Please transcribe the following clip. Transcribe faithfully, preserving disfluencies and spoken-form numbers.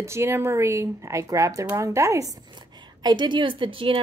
Gina Marie, I grabbed the wrong dice. I did use the Gina